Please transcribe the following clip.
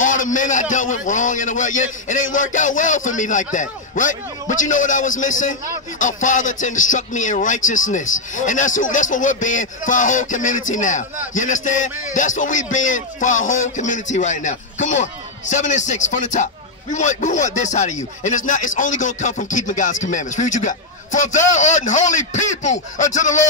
All the men I dealt with wrong in the world, yeah, it ain't work out well for me like that, right? But you know what I was missing? A father to instruct me in righteousness. And that's what we're being for our whole community now. You understand? That's what we being for our whole community right now. Come on, 7 and 6 from the top. We want this out of you. And it's only going to come from keeping God's commandments. Read what you got. For thou art an holy people unto the Lord.